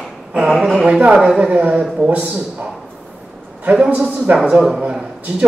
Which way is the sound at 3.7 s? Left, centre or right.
Centre.